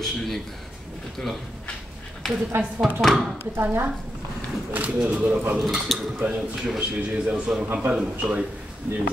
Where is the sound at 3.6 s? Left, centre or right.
Right.